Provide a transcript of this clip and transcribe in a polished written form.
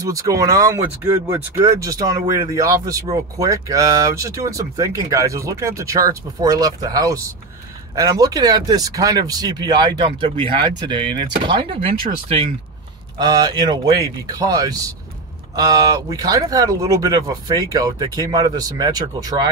What's going on? What's good? What's good? Just on the way to the office real quick. I was just doing some thinking, guys. I was looking at the charts before I left the house, and I'm looking at this kind of CPI dump that we had today, and it's kind of interesting in a way because we kind of had a little bit of a fake out that came out of the symmetrical triangle.